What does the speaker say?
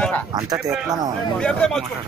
అంతా తీస్తున్నాను.